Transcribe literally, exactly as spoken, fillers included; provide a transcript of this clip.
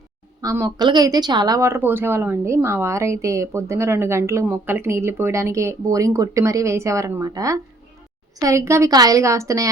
ఆ మొక్కలకైతే చాలా వాటర్ పోసేవాళ్ళం అండి. మా వారైతే పొద్దున్న రెండు గంటలు మొక్కలకి నీళ్లు పోయడానికి బోరింగ్ కొట్టి మరీ వేసేవారనమాట. సరిగ్గా అవి కాయలు కాస్తున్నాయి.